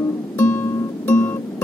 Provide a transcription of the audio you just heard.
(no speech)